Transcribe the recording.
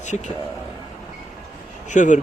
Çık ya. Şoför.